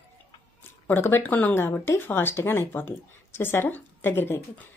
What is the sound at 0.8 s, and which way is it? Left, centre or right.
Speech, left.